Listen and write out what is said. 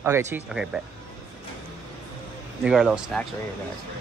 Okay, cheese. Okay, bet. You got our little snacks right here, guys.